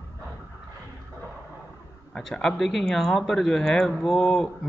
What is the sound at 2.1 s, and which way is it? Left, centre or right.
A man's voice, centre.